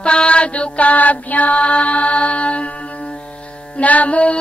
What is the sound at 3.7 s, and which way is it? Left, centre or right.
Music, left.